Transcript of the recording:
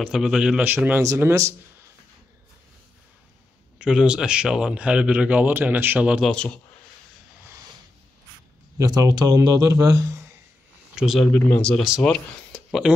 Mərtəbədə yerləşir mənzilimiz. Gördüyünüz əşyaların hər biri qalır. Yəni əşyalar daha çox yataq otağındadır və gözəl bir mənzərəsi var.